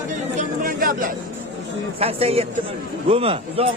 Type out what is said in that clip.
Bilan gaplash. 87 Bumi? Uzoq.